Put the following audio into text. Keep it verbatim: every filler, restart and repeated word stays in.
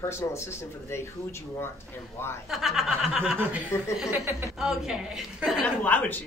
Personal assistant for the day, who would you want and why? Okay. I know who I would choose.